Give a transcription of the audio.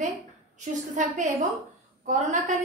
সুস্থ থাকবে এবং করোনাকালীন।